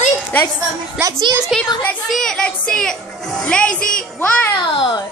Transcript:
Let's see this, people. Let's see it. Let's see it. Lazy Wild.